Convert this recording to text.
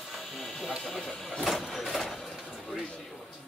古いし。